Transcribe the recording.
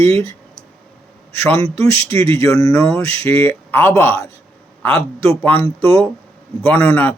সন্তুষ্টির জন্য সে আবার আদ্যোপান্ত গণনা।